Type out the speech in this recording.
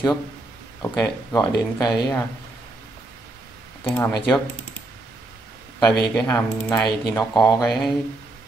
Trước. Ok, gọi đến cái hàm này trước, tại vì cái hàm này thì nó có cái.